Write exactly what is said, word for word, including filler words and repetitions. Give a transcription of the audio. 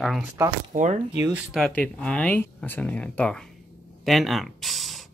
Ang stock horn fuse natin ay, asan na yun? Ito, ten amps.